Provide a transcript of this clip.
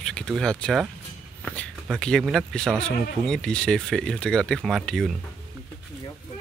Segitu saja. Bagi yang minat bisa langsung hubungi di CV Industri Kreatif Madiun.